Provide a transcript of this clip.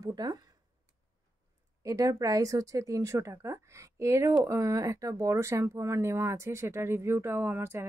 এটার প্রাইস হচ্ছে 300 টাকা। এরও একটা বড় শ্যাম্পু আমার নেওয়া আছে, সেটা রিভিউটাও আমার চ্যানেল।